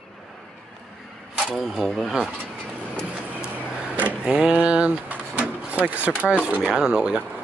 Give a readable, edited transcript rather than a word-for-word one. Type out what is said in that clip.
Phone holder, huh? And it's like a surprise for me. I don't know what we got.